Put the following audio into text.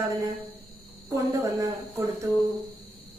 കൊണ്ടുവന്ന് കൊടുത്തു.